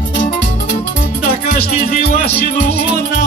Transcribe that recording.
Dacă știi ziua și luna.